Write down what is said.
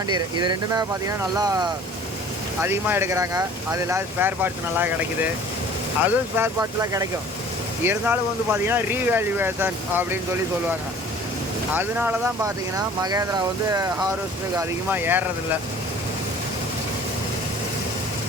இது ரெண்டுமே பார்த்தீங்கன்னா நல்லா அதிகமாக எடுக்கிறாங்க. அது இல்லாத ஸ்பேர் பார்ட்ஸ் நல்லா கிடைக்குது. அதுவும் ஸ்பேர் பார்ட்ஸ்லாம் கிடைக்கும். இருந்தாலும் வந்து பார்த்தீங்கன்னா ரீவேல்யூவேஷன் அப்படின்னு சொல்லி சொல்லுவாங்க. அதனால தான் பார்த்தீங்கன்னா மகேந்திரா வந்து ஹார்வெஸ்டருக்கு அதிகமாக ஏறுறதில்ல.